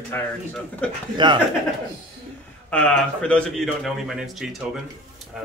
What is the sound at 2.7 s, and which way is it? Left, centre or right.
Speech, centre.